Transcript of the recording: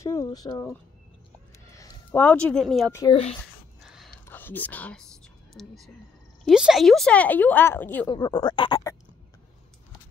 Too, so why would you get me up here? You asked. Let me see. You said.